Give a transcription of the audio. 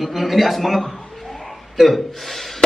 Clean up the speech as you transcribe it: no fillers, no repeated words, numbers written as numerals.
Ini asam banget.